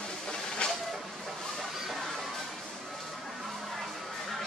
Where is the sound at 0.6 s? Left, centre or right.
Left.